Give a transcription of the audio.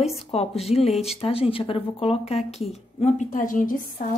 2 copos de leite, tá, gente? Agora eu vou colocar aqui uma pitadinha de sal.